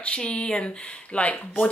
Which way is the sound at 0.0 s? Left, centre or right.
Left.